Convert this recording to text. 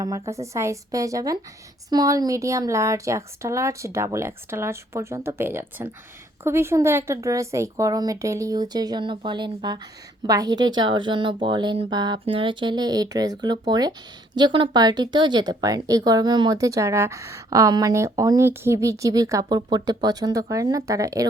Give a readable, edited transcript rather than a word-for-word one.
আমার কাছে সাইজ পেয়ে যাবেন small, medium, large, extra large, double extra large পর্যন্ত পেয়ে যাচ্ছেন। খুবই সুন্দর একটা ড্রেস এই গরমে ডেলি ইউজের জন্য বলেন বা বাহিরে যাওয়ার জন্য বলেন, বা আপনারা চাইলে এই ড্রেসগুলো পরে যে কোনো পার্টিতেও যেতে পারেন। এই গরমের মধ্যে যারা মানে অনেক হিবিজিবির কাপড় পরতে পছন্দ করেন না, তারা এরকম।